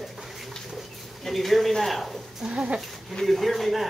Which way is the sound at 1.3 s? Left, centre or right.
Centre.